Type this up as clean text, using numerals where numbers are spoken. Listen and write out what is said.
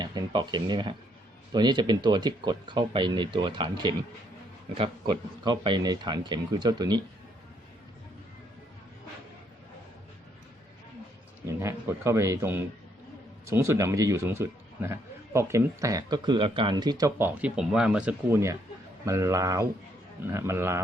เป็นปลอกเข็มนี่ไหมฮะ ตัวนี้จะเป็นตัวที่กดเข้าไปในตัวฐานเข็ม นะครับ กดเข้าไปในฐานเข็มคือเจ้าตัวนี้ เห็นไหมฮะกดเข้าไปตรง สูงสุดนะมันจะอยู่สูงสุดนะฮะปลอกเข็มแตกก็คืออาการที่เจ้าปลอกที่ผมว่าเมื่อสักครู่เนี่ยมันร้าวนะฮะมันร้าว